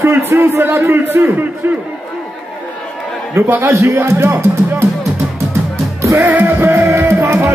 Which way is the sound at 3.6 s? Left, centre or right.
Right.